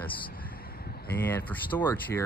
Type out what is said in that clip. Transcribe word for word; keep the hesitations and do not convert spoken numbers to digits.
And for storage here,